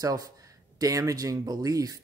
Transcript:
Self-damaging belief.